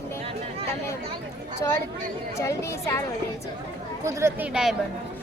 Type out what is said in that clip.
તમે છોડ જલ્દી સારો રહે છે. કુદરતી ડાય બને.